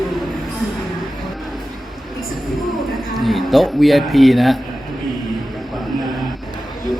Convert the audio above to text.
นี่โต๊ะ VIP นะฮะ